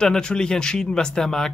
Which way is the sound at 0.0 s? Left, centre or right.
Left.